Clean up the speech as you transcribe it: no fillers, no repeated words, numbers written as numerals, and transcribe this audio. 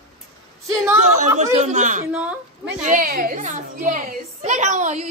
Shina, So emotional. Shina. Yes. Play that one. You.